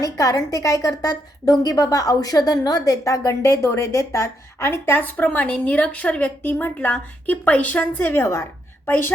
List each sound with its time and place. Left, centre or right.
0.0 s a woman's voice: left
8.9 s a woman's voice: left